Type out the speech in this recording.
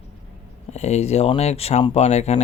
এই যে অনেক সাম্পান এখানে।